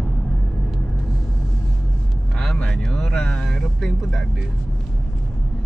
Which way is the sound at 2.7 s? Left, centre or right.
Centre.